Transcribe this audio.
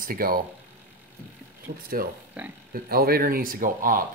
To go. Hold still. Sorry. The elevator needs to go up.